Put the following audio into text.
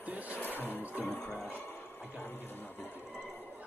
This plane's gonna crash. I gotta get another gig.